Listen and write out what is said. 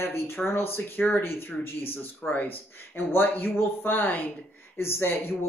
Have eternal security through Jesus Christ. And what you will find is that you will